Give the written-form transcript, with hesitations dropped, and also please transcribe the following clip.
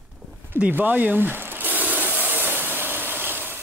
The volume.